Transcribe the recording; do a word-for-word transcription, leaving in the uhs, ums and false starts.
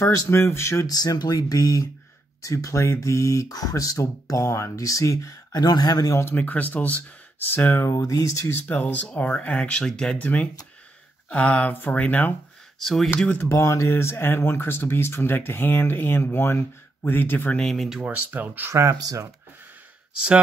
First move should simply be to play the Crystal Bond. You see, I don't have any ultimate crystals, so these two spells are actually dead to me uh, for right now. So what we can do with the Bond is add one Crystal Beast from deck to hand and one with a different name into our spell trap zone. So